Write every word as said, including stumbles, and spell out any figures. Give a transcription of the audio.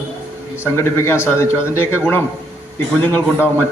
സംഘടിപ്പിക്കാൻ സാധിച്ചു. അതിന്റെയൊക്കെ ഗുണം ഈ കുഞ്ഞുങ്ങൾക്കുണ്ടാവും.